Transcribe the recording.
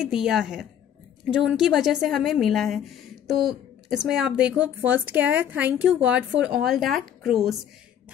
दिया है, जो उनकी वजह से हमें मिला है। तो इसमें आप देखो, फर्स्ट क्या है, thank you God for all that grows.